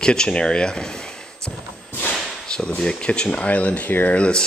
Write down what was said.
Kitchen area. So there'll be a kitchen island here. Let's